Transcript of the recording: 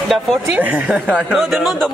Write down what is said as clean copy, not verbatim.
The 40? No, they're not the.